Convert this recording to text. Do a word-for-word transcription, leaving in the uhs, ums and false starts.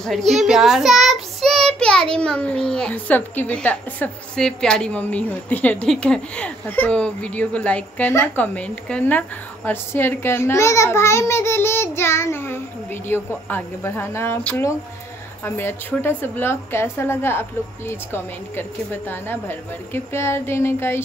भर के प्यार। सबसे प्यारी मम्मी है सबकी बेटा, सबसे प्यारी मम्मी होती है, ठीक है। तो वीडियो को लाइक करना, कमेंट करना और शेयर करना। मेरा भाई मेरे लिए जान है। वीडियो को आगे बढ़ाना आप लोग। और मेरा छोटा सा ब्लॉग कैसा लगा आप लोग प्लीज़ कमेंट करके बताना। भर भर के प्यार देने का।